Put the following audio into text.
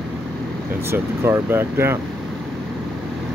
And set the car back down.